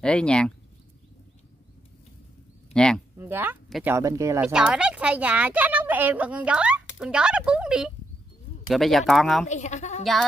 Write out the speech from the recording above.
Ê Nhàn. Nhàn. Dạ. Cái chòi bên kia là sao? cái Chòi đó xây nhà chứ nó có em mà con gió nó cuốn đi. Rồi bây giờ con không? Giờ.